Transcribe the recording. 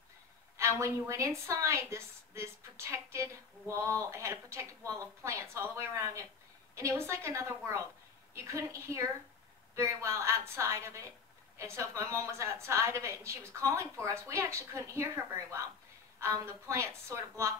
And when you went inside this protected wall, it had a protected wall of plants all the way around it, and it was like another world. You couldn't hear very well outside of it, and so if my mom was outside of it and she was calling for us, we actually couldn't hear her very well. The plants sort of blocked.